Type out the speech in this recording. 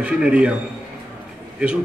Refinería es un